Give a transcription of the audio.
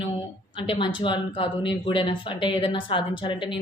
అంటే మంచి వాళ్ళని కాదు, నేను గుడ్ ఎనఫ్, అంటే ఏదన్నా సాధించాలంటే నేను.